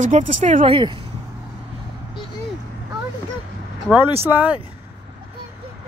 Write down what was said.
Let's go up the stairs right here. I want to go. Rolling slide.